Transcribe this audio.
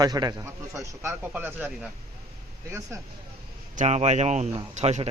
600 টাকা। মাত্র 600। কার কপালে আছে জানি না, ঠিক আছে? জামা পায়জামা ওড়না 600 টাকা।